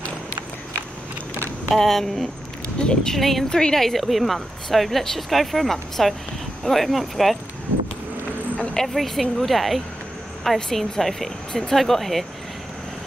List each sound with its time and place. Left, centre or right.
1.8 s speech: centre
2.8 s speech: centre
3.2 s speech: centre
3.4 s speech: centre
8.7 s speech: centre